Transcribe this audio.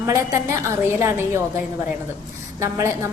നമ്മളെ തന്നെ അറിയലാണ് ഈ യോഗ എന്ന് പറയുന്നത്. നമ്മളെ.